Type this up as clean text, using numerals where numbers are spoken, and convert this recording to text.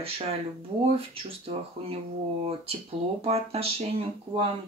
Большая любовь, в чувствах у него тепло по отношению к вам.